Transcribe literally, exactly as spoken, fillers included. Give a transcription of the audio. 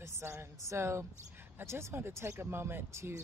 The sun. So I just wanted to take a moment to